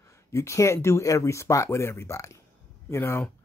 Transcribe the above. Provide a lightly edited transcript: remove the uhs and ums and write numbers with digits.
You can't do every spot with everybody, you know.